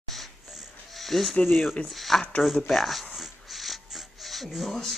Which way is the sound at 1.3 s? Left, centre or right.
Centre.